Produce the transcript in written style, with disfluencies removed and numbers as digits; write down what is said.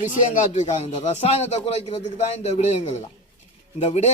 விஷயம் காட்டிருக்காங்க. இந்த ரசாயனத்தை குறைக்கிறதுக்கு தான் இந்த விடயங்கள் எல்லாம். இந்த விடய.